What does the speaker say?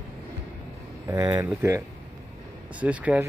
And look at that. Six scratch.